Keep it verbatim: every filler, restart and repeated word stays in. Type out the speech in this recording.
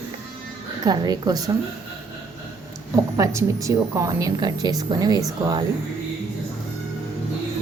Curry కోసం ఒక పచ్చిమిర్చి, ఒక ఆనియన్ కట్ చేసుకొని వేసుకోవాలి.